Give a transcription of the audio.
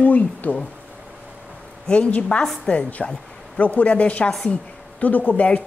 Muito. Rende bastante, olha. Procura deixar assim, tudo coberto.